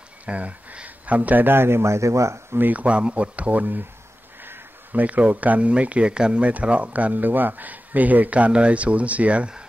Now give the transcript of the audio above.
ทำใจได้เนี่ยหมายถึงว่ามีความอดทน ไม่โกรธกันไม่เกลียดกันไม่ทะเลาะกันหรือว่ามีเหตุการณ์อะไรสูญเสีย